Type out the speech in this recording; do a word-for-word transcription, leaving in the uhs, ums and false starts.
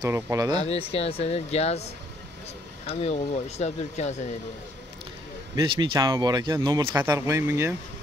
To'g'ri bo'lib qoladi. A B S, konditsioner, gaz, hamma yo'g'i bor. Ishlab turib konditsioner. besh ming kami bor ekan. Nomerni qaytarib qo'ying bunga ham.